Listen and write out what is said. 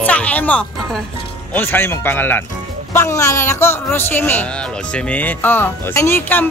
Sa emo. Unsa imong pangalan? Pangalan ako, Roseme. Ah, Rosemi. Oh. And you come.